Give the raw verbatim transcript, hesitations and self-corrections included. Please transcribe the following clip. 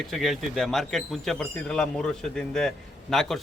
ಹೇಳ್ತಿದ್ದೆ, ಮಾರ್ಕೆಟ್ ಮುಂಚೆ ಬರ್ತಿದ್ರಲ್ಲ ಮೂರು ವರ್ಷದ ಹಿಂದೆ, ನಾಲ್ಕು ವರ್ಷ.